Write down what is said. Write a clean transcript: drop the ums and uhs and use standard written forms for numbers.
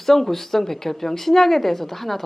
급성 골수성 백혈병 신약에 대해서도 하나 더.